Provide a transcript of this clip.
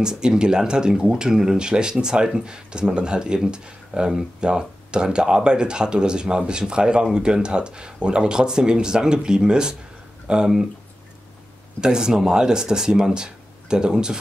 Eben gelernt hat in guten und in schlechten Zeiten, dass man dann halt eben daran gearbeitet hat oder sich mal ein bisschen Freiraum gegönnt hat und aber trotzdem eben zusammengeblieben ist. Da ist es normal, dass jemand, der da unzufrieden